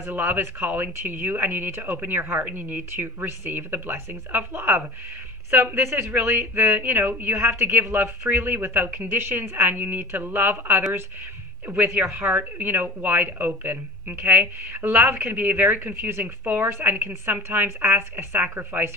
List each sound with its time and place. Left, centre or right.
0.1 s speech: right
5.8 s speech: right
6.7 s speech: right